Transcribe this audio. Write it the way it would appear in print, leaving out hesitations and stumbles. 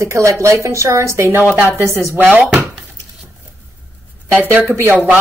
To collect life insurance, they know about this as well. That there could be a